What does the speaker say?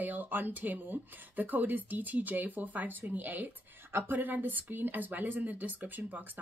On Temu. The code is DTJ4528. I'll put it on the screen as well as in the description box.